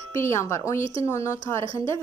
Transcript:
1 yanvar 17:00 tarixində.